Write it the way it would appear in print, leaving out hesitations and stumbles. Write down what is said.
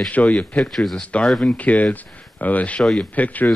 They show you pictures of starving kids, or they show you pictures.